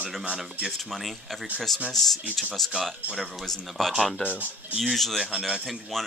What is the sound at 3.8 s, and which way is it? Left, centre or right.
Speech, centre.